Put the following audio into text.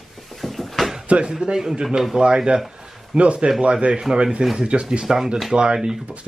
So this is an 800mm glider, no stabilisation or anything, this is just your standard glider. You could put